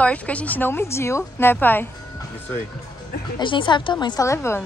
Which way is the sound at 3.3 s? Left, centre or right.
Centre.